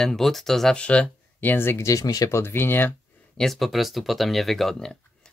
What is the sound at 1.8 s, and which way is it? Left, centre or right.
Speech, left.